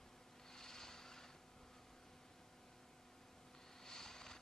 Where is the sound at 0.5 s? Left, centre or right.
Centre.